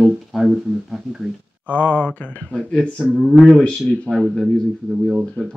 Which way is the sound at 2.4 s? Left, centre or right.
Centre.